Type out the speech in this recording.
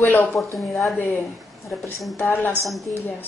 Tuve la oportunidad de representar las Antillas.